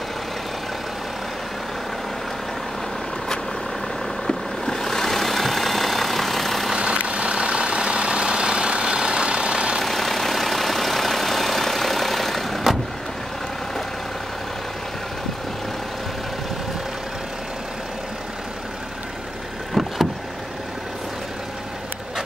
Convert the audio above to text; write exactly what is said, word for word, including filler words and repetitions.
(no speech)